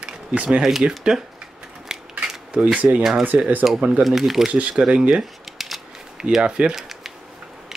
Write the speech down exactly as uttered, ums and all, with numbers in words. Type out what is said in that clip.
इसमें है गिफ्ट, तो इसे यहाँ से ऐसा ओपन करने की कोशिश करेंगे या फिर।